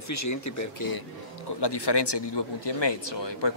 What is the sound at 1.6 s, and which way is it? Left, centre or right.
Speech, left.